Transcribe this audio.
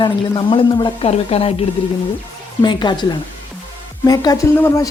ആണെങ്കിൽ നമ്മളിന്നിവിടെ കറി വെക്കാനായിട്ട് എടുത്തിരിക്കുന്നത് മേക്കാച്ചിലാണ്. മേക്കാച്ചിൽ എന്ന് പറഞ്ഞാൽ